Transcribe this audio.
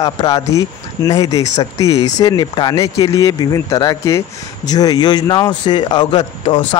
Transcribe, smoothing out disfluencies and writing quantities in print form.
अपराधी नहीं देख सकती है। इसे निपटाने के लिए विभिन्न तरह के जो है योजनाओं से अवगत और।